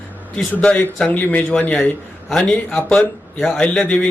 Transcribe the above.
ती सुद्धा एक चांगली मेजवानी आहे. आणि आपण ह्या अहिल्यादेवी.